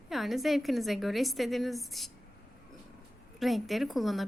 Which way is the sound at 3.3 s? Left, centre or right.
Centre.